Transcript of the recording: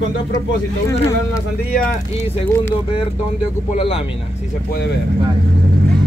Con dos propósitos, uno, regalar una sandía y segundo, ver dónde ocupo la lámina, si se puede ver. Vale.